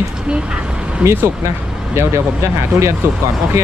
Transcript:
มีค่ะ มีสุกนะ เดี๋ยวผมจะหาทุเรียนสุกก่อนโอเค